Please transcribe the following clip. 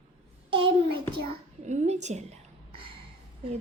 ഉമ്മച്ചിയല്ല.